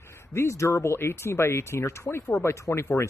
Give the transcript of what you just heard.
These durable 18 by 18 or 24 by 24 inch